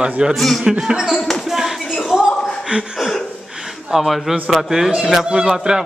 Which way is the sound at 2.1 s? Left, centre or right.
Centre.